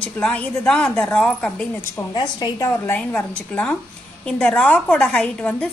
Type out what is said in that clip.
வச்சுக்கலாம். இதுதான் அந்த ராக் அப்படின்னு வச்சுக்கோங்க. ஸ்ட்ரைட்டாக ஒரு லைன் வரைஞ்சிக்கலாம். இந்த ராக்கோட ஹைட் வந்து